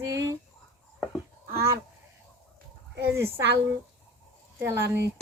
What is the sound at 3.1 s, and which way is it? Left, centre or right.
Speech, right.